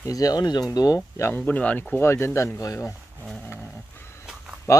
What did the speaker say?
이제 어느 정도 양분이 많이 고갈된다는 거예요.